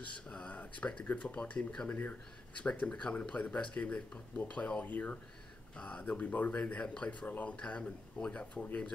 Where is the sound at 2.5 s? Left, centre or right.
Left.